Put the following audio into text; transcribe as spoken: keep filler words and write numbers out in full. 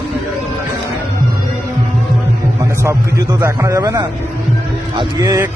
মানে সব কিছু তো দেখানো যাবে না আজকে।